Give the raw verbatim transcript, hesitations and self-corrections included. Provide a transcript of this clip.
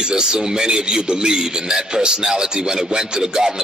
Whom many of you believe in that personality when it went to the Garden.